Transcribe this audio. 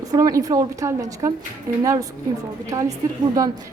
Foramen infraorbitalden çıkan nervus infraorbitalis'tir. Buradan